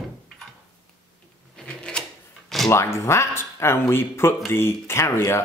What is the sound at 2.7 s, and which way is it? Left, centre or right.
Speech, left.